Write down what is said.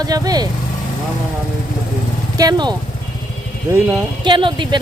যাবে? না না না, আমি এগুলো দেই না। কেন? দেই না। কেন দিবেন?